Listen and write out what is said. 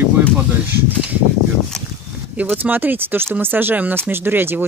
Подальше. И вот смотрите, то, что мы сажаем, у нас междурядье.